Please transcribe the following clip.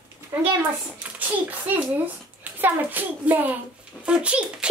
I'm getting my cheap scissors, because I'm a cheap man. I'm a cheap.